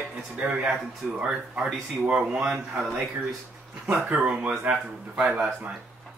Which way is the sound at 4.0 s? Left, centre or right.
Right.